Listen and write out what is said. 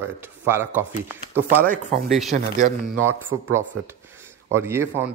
फारा कॉफ़ी। तो फारा एक फाउंडेशन है, they are not for profit. और ये फाउंडेशन।